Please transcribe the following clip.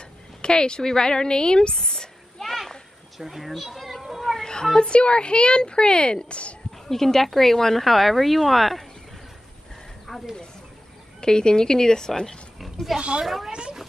Okay, should we write our names? Yes. Put your hand. Let's do our handprint. You can decorate one however you want. I'll do this one. Okay, Ethan, you can do this one. Is it hard already?